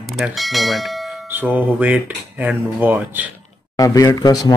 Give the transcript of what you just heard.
Next moment, so wait and watch. Beard का सामान।